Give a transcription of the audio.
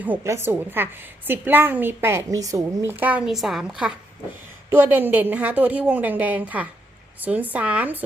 6 และ 0 ค่ะ 10 ล่างมี 8 มี 0 มี 9 มี 3 ค่ะ ตัวเด่นๆนะคะ ตัวที่วงแดงๆค่ะ 03